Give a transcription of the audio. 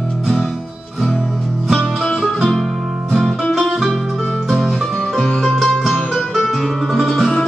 (no speech)